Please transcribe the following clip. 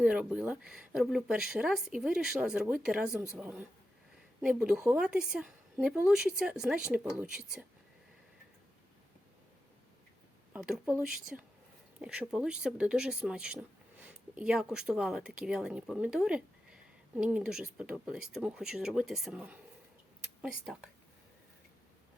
Не робила. Роблю перший раз і вирішила зробити разом з вами. Не буду ховатися, не получиться, значить, не получиться. А вдруг получиться? Якщо получиться, буде дуже смачно. Я куштувала такі вялені помідори, мені дуже сподобались, тому хочу зробити сама. Ось так.